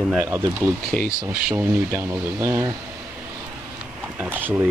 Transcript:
In that other blue case I was showing you down over there. Actually,